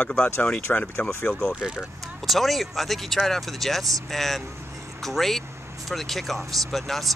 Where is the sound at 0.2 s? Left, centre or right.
Left.